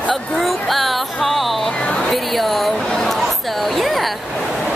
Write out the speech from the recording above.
A group haul video. So yeah.